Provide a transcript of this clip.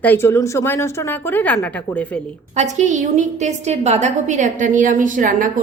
তাই চলুন সময় নষ্ট না করে রান্নাটা করে ফেলি। আজকে ইউনিক টেস্টের বাঁধাকপির একটা নিরামিষ রান্না।